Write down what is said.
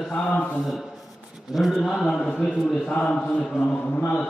சாராம்சங்கள், 2 நாள் நடந்த பேச்சுடைய சாராம்சங்கள் இப்போ நமக்கு முன்னால்.